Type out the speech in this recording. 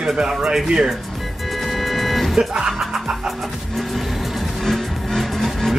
About right here.